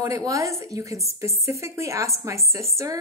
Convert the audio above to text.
What it was, you can specifically ask my sister.